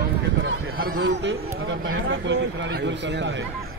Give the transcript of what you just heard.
उनके तरफ से हर गोल पे अगर बहन का कोई भी खिलाड़ी गोल करता है।